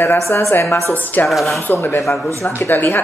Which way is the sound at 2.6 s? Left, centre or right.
Left.